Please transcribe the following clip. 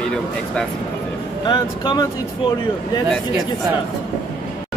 Medium expensive coffee. And comment it for you. Let's get started.